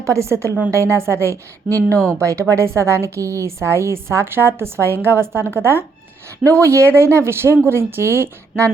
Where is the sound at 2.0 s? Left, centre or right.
Right.